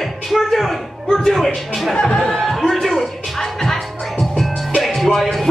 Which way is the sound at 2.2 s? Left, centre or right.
Centre.